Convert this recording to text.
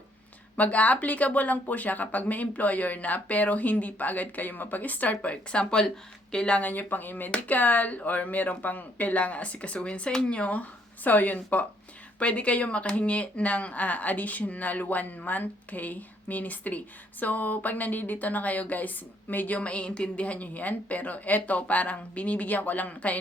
Mag-a-applicable lang po siya kapag may employer na pero hindi pa agad kayo mapag-start. For example, kailangan nyo pang i-medical or meron pang kailangan asikasuhin sa inyo. So, yun po. Pwede kayo makahingi ng additional 1 month kay ministry. So, pag nandito na kayo guys, medyo maiintindihan nyo yan. Pero eto, parang binibigyan ko lang kayo.